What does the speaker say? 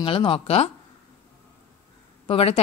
നിങ്ങൾ നോക്കുക. അപ്പോൾ ഇവിടെ